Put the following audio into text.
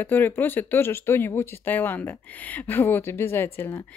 Которые просят тоже что-нибудь из Таиланда. Вот, обязательно.